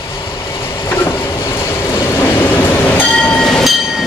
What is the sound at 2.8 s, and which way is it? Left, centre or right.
Train, left.